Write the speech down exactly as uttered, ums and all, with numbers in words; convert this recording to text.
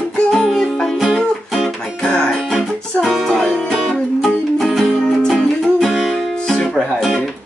Go if I knew. My God. Someday it would lead me back to you. Super high, dude.